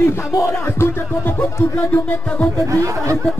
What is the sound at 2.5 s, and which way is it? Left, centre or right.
Speech, right.